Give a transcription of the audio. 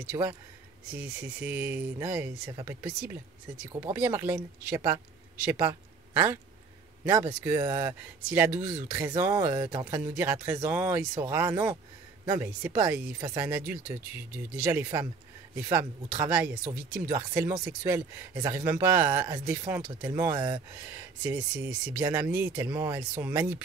Tu vois, non, ça va pas être possible. Tu comprends bien, Marlène? Je sais pas. Je sais pas. Hein? Non, parce que s'il a 12 ou 13 ans, t'es en train de nous dire à 13 ans, il saura. Non. Non, mais il sait pas. Face à un adulte, déjà les femmes au travail, elles sont victimes de harcèlement sexuel. Elles n'arrivent même pas à se défendre tellement c'est bien amené, tellement elles sont manipulées.